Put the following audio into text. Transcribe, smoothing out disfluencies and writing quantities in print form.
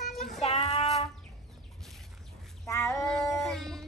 Xin chào. Chào ơi.